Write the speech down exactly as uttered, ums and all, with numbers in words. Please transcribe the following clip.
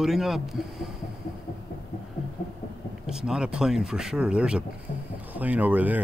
Loading up. It's not a plane for sure. There's a plane over there.